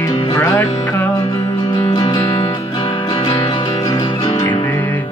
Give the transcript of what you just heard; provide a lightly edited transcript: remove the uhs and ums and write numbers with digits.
Bright color. Image.